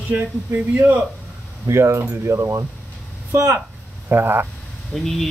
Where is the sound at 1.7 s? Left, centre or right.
Right.